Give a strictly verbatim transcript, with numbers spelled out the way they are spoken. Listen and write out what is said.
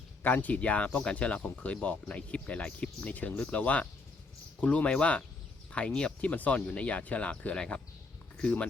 การฉีดยาป้องกันเชื้อราผมเคยบอกในคลิปหลาย ๆ คลิปในเชิงลึกแล้วว่า คุณรู้ไหมว่าภัยเงียบที่มันซ่อนอยู่ในยาเชื้อราคืออะไรครับ คือมัน